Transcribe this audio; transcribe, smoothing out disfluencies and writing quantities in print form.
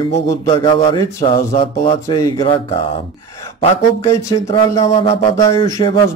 Могут договориться о зарплате игрока. Покупкой центрального нападающего.